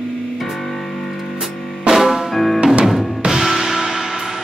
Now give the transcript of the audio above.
(no speech)